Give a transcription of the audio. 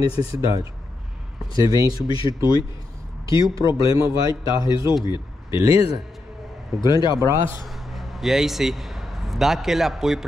Necessidade. Você vem e substitui que o problema vai estar resolvido, beleza? Um grande abraço e é isso aí. Dá aquele apoio pra